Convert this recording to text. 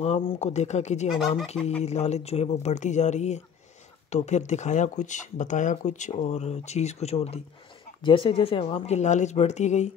आवाम को देखा कि जी आवाम की लालच जो है वो बढ़ती जा रही है, तो फिर दिखाया कुछ, बताया कुछ और चीज़ कुछ और दी। जैसे जैसे आवाम की लालच बढ़ती गई।